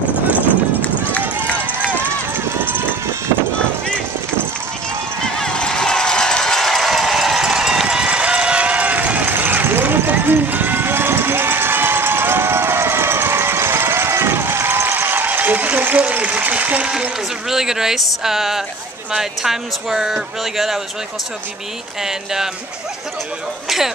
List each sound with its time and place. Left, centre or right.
0.5 s clip-clop: left
1.9 s run: right
5.2 s run: centre; by 16.9 s right
17.5 s speech: centre
22.0 s speech: centre